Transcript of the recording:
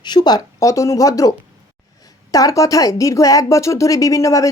Super Atanu ভদ্র। তার কথায়, দীর্ঘ এক বছর ধরে বিভিন্নভাবে।